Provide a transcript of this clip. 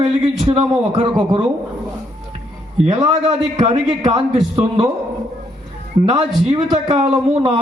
వెలిగించుకున్నామో ఒకరికొకరు, ఎలాగ అది కరిగి కాంతిస్తుందో, నా జీవిత కాలము నా.